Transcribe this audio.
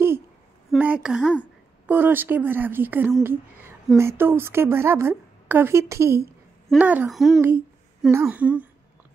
मैं कहाँ पुरुष की बराबरी करूँगी, मैं तो उसके बराबर कभी थी, न रहूँगी न हूँ।